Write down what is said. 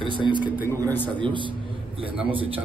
Años que tengo, gracias a Dios, le andamos echando.